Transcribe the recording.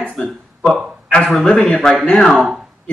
But as we're living it right now,